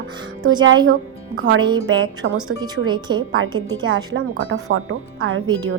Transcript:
তো যাই হোক, ঘরে ব্যাগ সমস্ত কিছু রেখে পার্কের দিকে আসলাম কটা ফটো আর ভিডিও।